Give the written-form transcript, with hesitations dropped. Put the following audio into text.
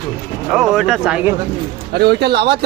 ও ওইটা সাইকেল। আরে ওইটা লাভাতে।